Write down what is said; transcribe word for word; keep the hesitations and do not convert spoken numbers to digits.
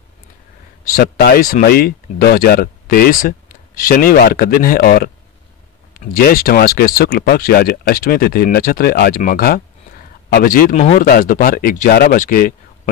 सत्ताईस मई दो हज़ार तेईस शनिवार का दिन है और ज्येष्ठ मास के शुक्ल पक्ष आज अष्टमी तिथि, नक्षत्र आज मघा। अभिजीत मुहूर्त आज दोपहर ग्यारह बज के।